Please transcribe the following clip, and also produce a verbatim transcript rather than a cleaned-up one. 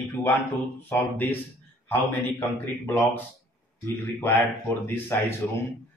If you want to solve this, how many concrete blocks will required for this size room?